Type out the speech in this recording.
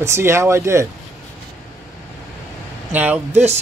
Let's see how I did. Now, this